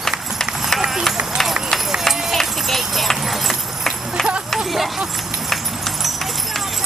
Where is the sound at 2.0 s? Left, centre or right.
Centre.